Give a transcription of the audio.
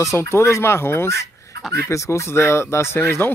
São todas marrons e o pescoço das fêmeas não